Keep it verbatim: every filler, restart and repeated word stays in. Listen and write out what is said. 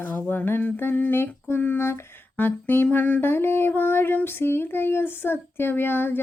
രാവണൻ തന്നെ കൊന്നാൽ അഗ്നിമണ്ഡലേ വാഴും സീതയെ സത്യവ്യാജ.